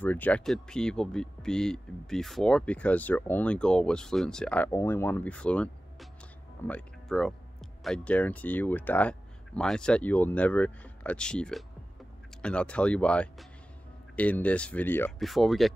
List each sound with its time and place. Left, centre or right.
0.0 s speech: centre